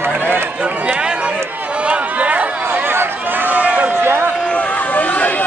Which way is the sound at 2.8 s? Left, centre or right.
Right.